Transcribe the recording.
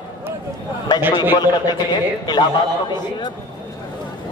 Match को equal करने के लिए इलाहाबाद को भी।